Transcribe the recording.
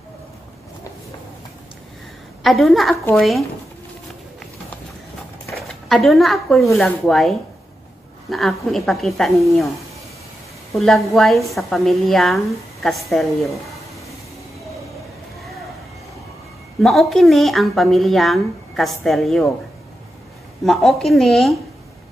Aduna ako'y hulagway nga akong ipakita ninyo. Hulagway sa pamilyang Castillo. Mao kini ang pamilyang Castillo. Mao kini.